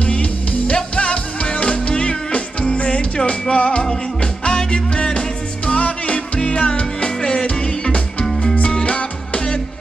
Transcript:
Eu gravo um elogio, isto nem te ocorre. A indiferença escorre, fria me ferir. Será porque?